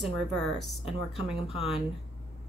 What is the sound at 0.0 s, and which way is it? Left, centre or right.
Speech, centre.